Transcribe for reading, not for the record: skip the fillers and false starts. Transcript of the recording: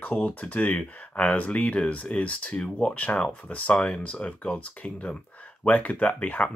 Called to do as leaders is to watch out for the signs of God's kingdom. Where could that be happening?